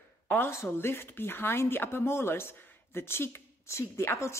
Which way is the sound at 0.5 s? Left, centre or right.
Left.